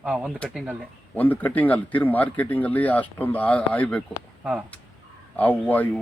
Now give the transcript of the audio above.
ಒಂದು ಕಟ್ಟಿಂಗ್ ಅಲ್ಲಿ. ಒಂದು ಕಟಿಂಗ್ ಅಲ್ಲಿ ತಿರ್ಗಿ ಮಾರ್ಕೆಟಿಂಗ್ ಅಲ್ಲಿ ಅಷ್ಟೊಂದು ಆಯ್ಬೇಕು. ಆ ಹೂವು.